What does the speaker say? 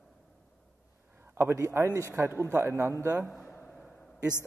Aber die Einigkeit untereinander ist